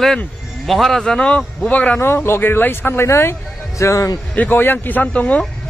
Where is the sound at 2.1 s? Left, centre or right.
Left.